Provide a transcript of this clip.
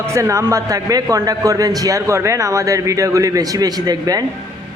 বক্সের নাম্বার থাকবে, কন্ট্যাক্ট করবেন, শেয়ার করবেন, আমাদের ভিডিওগুলি বেশি বেশি দেখবেন।